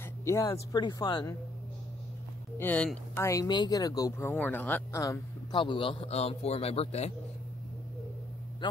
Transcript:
Yeah, it's pretty fun. And I may get a GoPro or not. Probably will, for my birthday.